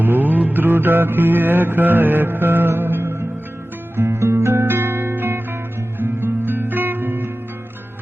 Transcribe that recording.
সমুদ্র ডাকে একা একা।